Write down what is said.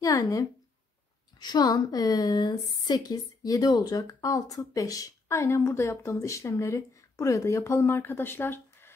Yani şu an 8, 7 olacak. 6, 5. Aynen burada yaptığımız işlemleri buraya da yapalım arkadaşlar.